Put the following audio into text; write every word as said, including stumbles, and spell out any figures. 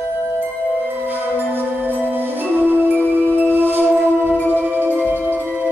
(no speech)